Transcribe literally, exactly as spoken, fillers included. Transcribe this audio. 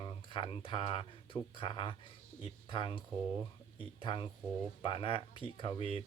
ขันธาทุกขา อิทังโข อิทังโขปะนะ ภิกขเว.